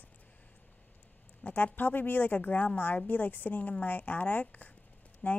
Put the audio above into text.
Like, I'd probably be like a grandma. I'd be like sitting in my attic.